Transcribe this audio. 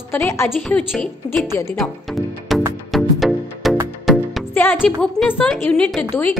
ଆଜି ହେଉଛି ଦ୍ୱିତୀୟ ଦିନ। ସେ ଆଜି ଭୁବନେଶ୍ୱର ୟୁନିଟ୍ 2।